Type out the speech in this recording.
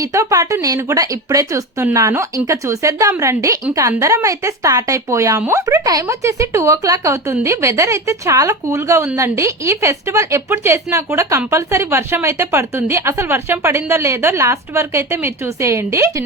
మీతో పాటు నేను కూడా ఇప్పుడే చూస్తున్నాను. ఇంకా చూసేద్దాం రండి. ఇంకా అందరం అయితే స్టార్ట్ అయిపోయాము. ఇప్పుడు టైం వచ్చేసి 2 o'clock అవుతుంది. వెదర్ అయితే చాలా కూల్ గా ఉందండి. ఈ ఫెస్టివల్ ఎప్పుడు చేసినా కూడా కంపల్సరీ వర్షం అయితే పడుతుంది. అసలు వర్షం పడిందో లేదో లాస్ట్ వరకు అయితే మీరు చూసేయండి.